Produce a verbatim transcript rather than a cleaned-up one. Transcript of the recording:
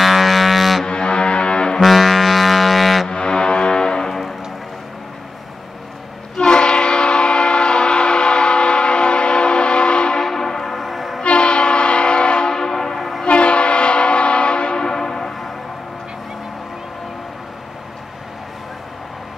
(no speech)